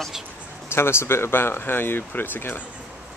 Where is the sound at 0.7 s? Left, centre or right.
Left.